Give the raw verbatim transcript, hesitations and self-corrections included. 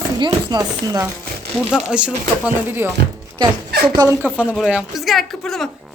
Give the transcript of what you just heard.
Biliyor musun aslında? Buradan açılıp kapanabiliyor. Gel sokalım kafanı buraya. Rüzgar kıpırdama.